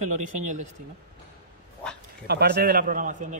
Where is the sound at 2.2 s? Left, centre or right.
Right.